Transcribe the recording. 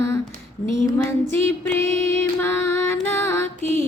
నీ మంచి ప్రేమ నాకీ.